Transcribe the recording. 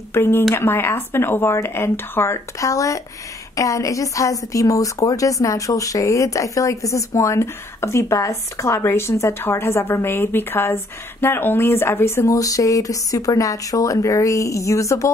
Bringing my Aspyn Ovard and Tarte palette, and it just has the most gorgeous natural shades. I feel like this is one of the best collaborations that Tarte has ever made because not only is every single shade super natural and very usable,